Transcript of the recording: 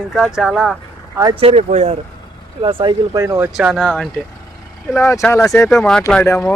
ఇంకా చాలా ఆశ్చర్యపోయారు, ఇలా సైకిల్ పైన వచ్చానా అంటే. ఇలా చాలాసేపే మాట్లాడాము.